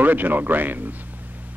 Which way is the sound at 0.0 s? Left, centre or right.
Right.